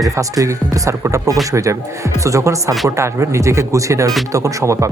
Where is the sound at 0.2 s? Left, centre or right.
Right.